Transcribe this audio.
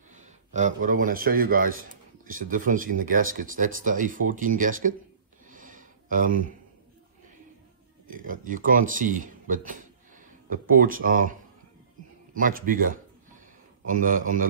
What I want to show you guys is the difference in the gaskets. That's the A14 gasket. You can't see, but the ports are much bigger on the.